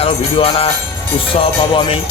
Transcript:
আরও ভিডিও আনা উৎসাহ পাবো আমি।